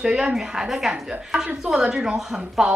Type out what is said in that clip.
学院女孩的感觉。它是做的这种很薄。